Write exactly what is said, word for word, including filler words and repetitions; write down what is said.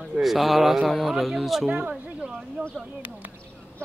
撒哈拉沙漠的日出。